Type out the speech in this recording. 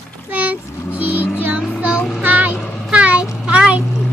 Fence. She jumps so high, high, high.